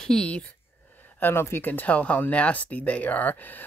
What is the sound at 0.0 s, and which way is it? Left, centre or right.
Speech, centre.